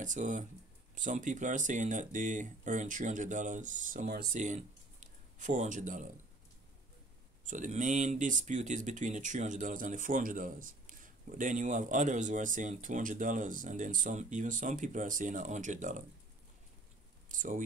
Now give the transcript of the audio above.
So some people are saying that they earn $300, some are saying $400. So the main dispute is between the $300 and the $400. But then you have others who are saying $200, and then even some people are saying $100. So